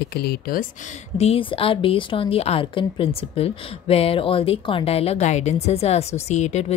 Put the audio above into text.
Articulators. These are based on the Arcan principle, where all the condylar guidances are associated with